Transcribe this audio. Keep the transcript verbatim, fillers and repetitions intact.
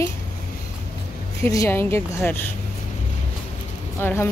फिर जाएंगे घर। और हम।